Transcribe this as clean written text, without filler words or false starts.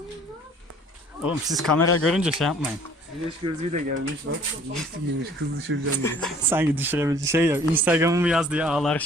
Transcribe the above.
Oğlum siz kamera görünce şey yapmayın. Güneş gözlüğü de gelmiş bak. Giymiş giymiş kız düşüreceğim diye. Sanki düşürebilecek şey yok. Instagram'ımı yaz diye ağlar.